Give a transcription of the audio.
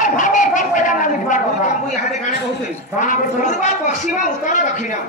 ଭାବ ପହିଲା ନା ଲେଖିବାର କଥା। ତମକୁ ଇହାଦେ କାଣା କହୁଥିଲି? କାଣା କହୁଥିଲ? ପୂର୍ବ, ପଶ୍ଚିମ, ଉତ୍ତର, ଦକ୍ଷିଣ।